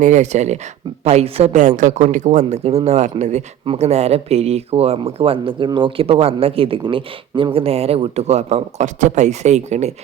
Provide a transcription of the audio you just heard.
വെച്ചാൽ പൈസ ബാങ്ക് അക്കൗണ്ടിലേക്ക് വന്നിക്കണെന്നാണ് പറഞ്ഞത്. നമുക്ക് നേരെ പെരീക്ക് പോകാം. നമുക്ക് വന്നിക്കണ് നോക്കിയപ്പോൾ വന്നൊക്കെ ഇതിക്കണ്. ഇനി നമുക്ക് നേരെ വീട്ടിൽ പോകാം. അപ്പം കുറച്ച് പൈസ അയക്കണ്.